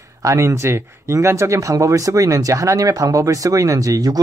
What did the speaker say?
아닌지, 인간적인 방법을 쓰고 있는지 하나님의 방법을 쓰고 있는지,